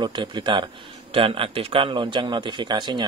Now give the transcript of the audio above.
Lodeh Blitar dan aktifkan lonceng notifikasinya.